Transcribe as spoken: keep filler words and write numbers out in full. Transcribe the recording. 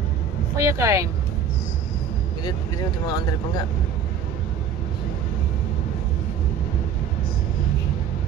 Kuya Kaim. Pwede, pwede mo ito mga under pangga.